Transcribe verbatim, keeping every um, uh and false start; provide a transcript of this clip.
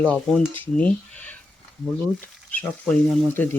লবণ, চিনি, হলুদ সব পরিমাণ মতো দিয়ে।